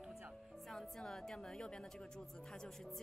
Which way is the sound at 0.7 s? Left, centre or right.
Centre.